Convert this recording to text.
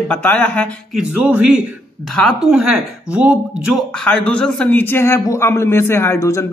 बताया है कि जो भी धातु है वो जो हाइड्रोजन से नीचे है वो अम्ल में से हाइड्रोजन।